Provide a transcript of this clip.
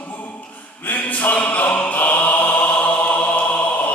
Min chhandam ta.